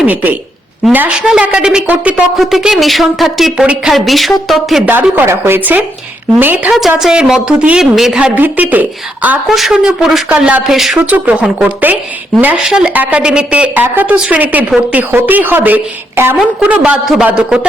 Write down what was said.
একাডেমিতে। National academy কর্তৃপক্ষ থেকে মিশন 30 পরীক্ষার বিশদ তথ্যে দাবি করা হয়েছে, মেধা যাচাইয়ের মধ্য দিয়ে মেধার ভিত্তিতে আকর্ষণীয় পুরস্কার লাভের সুযোগ গ্রহণ করতে ন্যাশনাল একাডেমিতে একাদশ শ্রেণীতে ভর্তি হতেই হবে এমন কোনো বাধ্যবাধকতা।